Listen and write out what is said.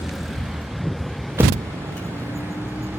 (no speech)